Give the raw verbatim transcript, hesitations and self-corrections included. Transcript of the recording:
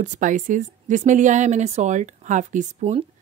Spices, जिसमें लिया है मैंने salt half teaspoon.